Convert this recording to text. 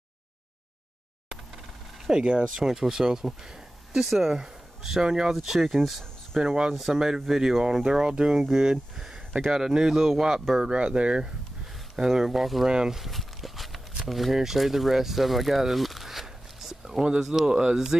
Hey guys, 24 Soulful. Just showing y'all the chickens. It's been a while since I made a video on them. They're all doing good. I got a new little white bird right there. I'm gonna walk around over here and show you the rest of them. I got one of those little Z.